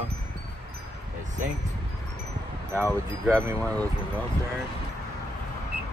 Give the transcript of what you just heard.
It's synced. Now, would you grab me one of those remotes, Eric?